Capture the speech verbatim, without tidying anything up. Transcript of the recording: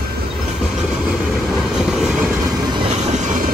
(no speech)